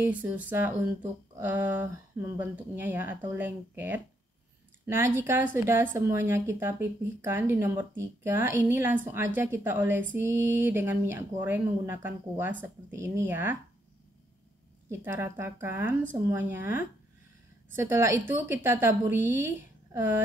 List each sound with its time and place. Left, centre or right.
0.0 s speech: centre
14.9 s speech: centre